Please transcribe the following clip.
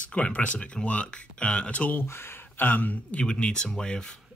It's quite impressive it can work at all. You would need some way of